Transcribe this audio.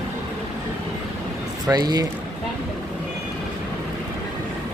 Fry.